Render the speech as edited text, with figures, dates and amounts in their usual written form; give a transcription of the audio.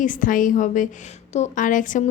স্থায়ী হবে। তো আর এক চামচ।